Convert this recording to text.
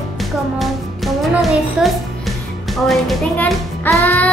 Como uno de estos o el que tengan.